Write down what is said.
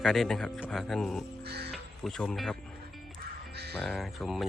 การ์เด้นนะครับจะพาท่าน ผู้ชมนะครับ มาชมบรร